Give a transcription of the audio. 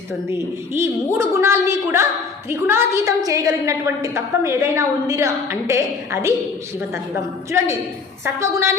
ఈ మూడు గుణాల్ని కూడా త్రిగుణాతీతం చేయగలిగినటువంటి తత్వం ఏదైనా ఉందిరా అంటే అది శివతత్వం. చూడండి, సత్వగుణాన్ని